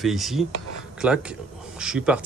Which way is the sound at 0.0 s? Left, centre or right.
Centre.